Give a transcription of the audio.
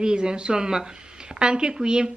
Riso, insomma, anche qui.